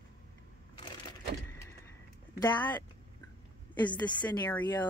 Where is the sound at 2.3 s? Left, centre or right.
Centre.